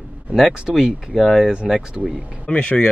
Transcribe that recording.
Next week, guys, next week. Let me show you